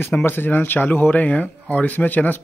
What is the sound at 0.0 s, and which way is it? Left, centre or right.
Speech, left.